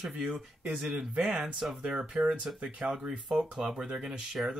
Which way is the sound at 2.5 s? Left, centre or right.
Right.